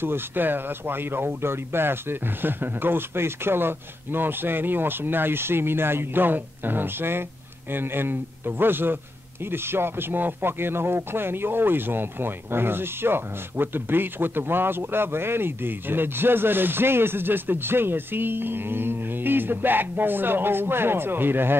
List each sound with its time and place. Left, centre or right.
0.0 s a man's voice: right